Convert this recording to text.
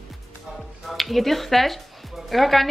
Γιατί χθες είχα κάνει.